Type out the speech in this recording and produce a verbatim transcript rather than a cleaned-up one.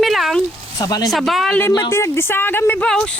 Mi lang. Sa balin. Sa balin mo tinagdisagan mi, boss.